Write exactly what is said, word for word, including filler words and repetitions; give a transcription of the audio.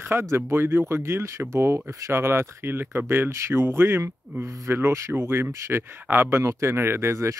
אחד זה בדיוק הגיל שבו אפשר להתחיל לקבל שיעורים, ולא שיעורים שאבא נותן על ידי זה.